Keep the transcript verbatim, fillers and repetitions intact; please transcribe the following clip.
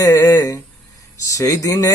সেই দিনে।